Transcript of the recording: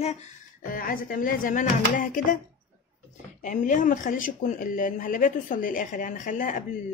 عايزه تعمليها زي ما أنا عاملاها كده اعمليها، ما تخليش المهلبيه توصل للآخر، يعني خليها قبل.